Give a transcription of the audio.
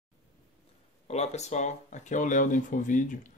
Olá pessoal, aqui é o Léo da Infovídeo.